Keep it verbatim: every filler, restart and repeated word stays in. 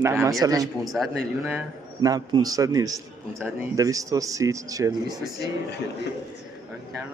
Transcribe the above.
نه مثلا پانصد میلیونه؟ نه، پانصد نیست. پانصد نیست؟ دویست و سی چهل. دویست و سی.